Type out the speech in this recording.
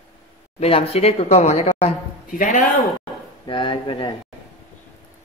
Bây giờ mình sẽ tiếp tục tô màu nha các bạn. Thì ra đâu? Đây, đây.